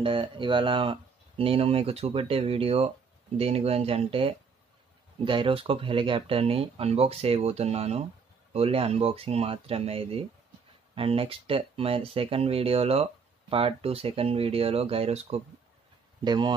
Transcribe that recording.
And ఇవాళ నేను మీకు చూపెట్టే వీడియో దేని గురించి అంటే గైరోస్కోప్ హెలికాప్టర్ని అన్బాక్స్ చేయబోతున్నాను. ఓన్లీ అన్బాక్సింగ్ మాత్రమే ఇది. And next my second వీడియోలో, పార్ట్ 2 సెకండ్ వీడియోలో గైరోస్కోప్ డెమో.